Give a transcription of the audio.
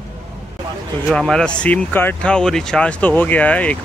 तो जो हमारा सिम कार्ड था वो रिचार्ज तो हो गया है, एक।